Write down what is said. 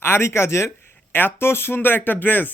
আরি কাজের এত সুন্দর একটা ড্রেস।